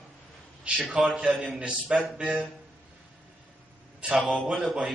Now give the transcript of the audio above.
چه کار کردیم نسبت به تقابل با این.